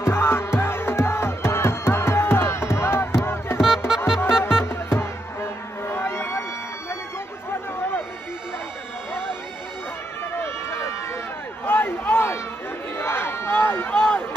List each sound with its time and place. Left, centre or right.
0.0 s music: left
3.6 s music: centre
4.6 s music: left
10.3 s run: left
11.6 s a sound: left
12.9 s crowd: left